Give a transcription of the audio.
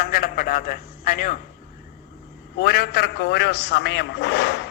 സങ്കടപ്പെടാതെ അനു, ഓരോരുത്തർക്കും ഓരോ സമയമുണ്ട്.